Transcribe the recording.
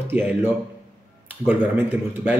Sportiello, gol veramente molto bello.